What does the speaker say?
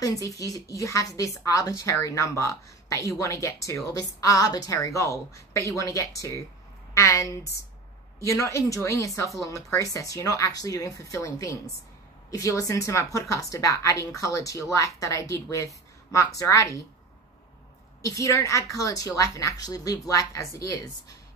If you have this arbitrary number that you want to get to, or this arbitrary goal that you want to get to, and you're not enjoying yourself along the process, you're not actually doing fulfilling things. If you listen to my podcast about adding color to your life that I did with Mark Zarati, if you don't add color to your life and actually live life as it is,